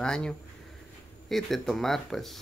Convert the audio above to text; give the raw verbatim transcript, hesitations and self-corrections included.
Baño y de tomar, pues.